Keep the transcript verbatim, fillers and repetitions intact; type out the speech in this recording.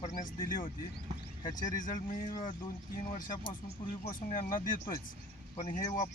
वापरण्यास दिली होती. ह्याचे रिझल्ट मी अ, दोन तीन वर्षापासून पूर्वीपासून यांना देतोयच, पण हे वाप.